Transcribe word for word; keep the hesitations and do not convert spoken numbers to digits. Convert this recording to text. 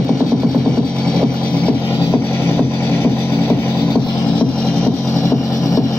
(no speech)